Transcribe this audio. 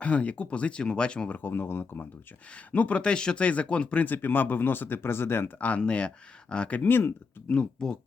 Яку позицію ми бачимо Верховного Головнокомандувача? Ну, про те, що цей закон, в принципі, мав би вносити президент, а не Кабмін, ну, бо